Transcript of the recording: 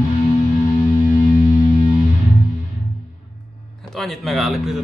Hát annyit megállapítottam,